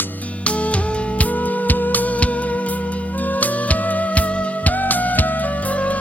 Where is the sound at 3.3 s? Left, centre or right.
Left.